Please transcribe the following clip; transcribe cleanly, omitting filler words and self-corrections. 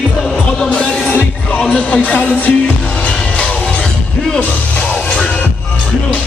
Automatically flawless fatality. Yeah. Yeah.